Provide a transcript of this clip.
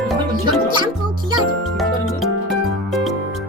이거 먹지 않고 기다려. 기다리면은.